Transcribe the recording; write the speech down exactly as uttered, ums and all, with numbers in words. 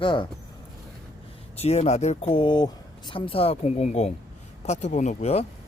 지엠 아델코 삼사공공공 파트 번호고요.